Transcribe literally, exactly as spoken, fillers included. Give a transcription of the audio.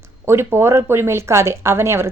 ഒരു പോറൽ പോലും ഏൽക്കാതെ അവനെ അവർ.